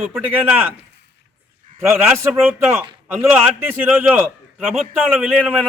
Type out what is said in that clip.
ఇప్పటికైనా రాష్ట్ర ప్రభుత్వం, అందులో ఆర్టీసీ ఈరోజు ప్రభుత్వంలో విలీనమైన.